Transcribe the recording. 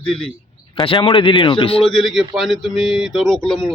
दिली. कशामुळे दिली नोटीस? कशामुळे दिली की पाणी तुम्ही इथं रोखलं म्हणून.